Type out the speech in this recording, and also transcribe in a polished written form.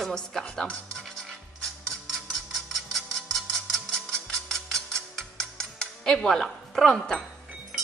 Moscata. E voilà, pronta!